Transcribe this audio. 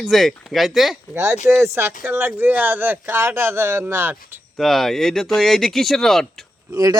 যে গাইতে গাইতে চাক্কা লাগছে আর কাঠ আর নাট। তাই এইটা কিসের রড? এটা।